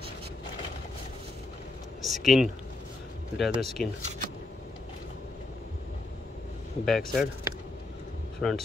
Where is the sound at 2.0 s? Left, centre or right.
Centre.